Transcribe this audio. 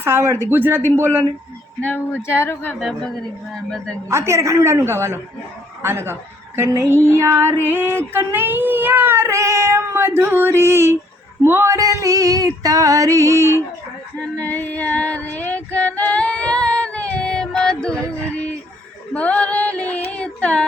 આવડતી ગુજરાતીમાં બોલો ને. નવું ચાલુ કરતા બગરી બધા. અત્યારે કાનુડાનું ગાવ. હાલો હાલો, ગાઓ. કનૈયા રે કનૈયા રે મધુરી મોરલી તારી. કનૈયા રે કનૈયા રે મધુરી મોરલી.